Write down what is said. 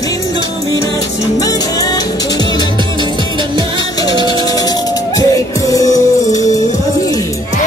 고민하지 마라. 오늘만큼은 일어나도 개꿀. 다시.